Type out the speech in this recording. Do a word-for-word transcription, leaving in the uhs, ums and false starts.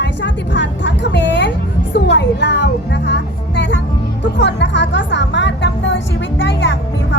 ชาติพันธุ์ทั้งเขมรส่วยลาวนะคะ แต่ทั้งทุกคนนะคะก็สามารถดำเนินชีวิตได้อย่างมีความ